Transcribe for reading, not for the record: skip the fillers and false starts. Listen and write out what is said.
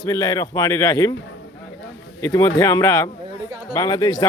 বিসমিল্লাহির রহমানির রাহিম। ইতিমধ্যে আমরা বাংলাদেশ।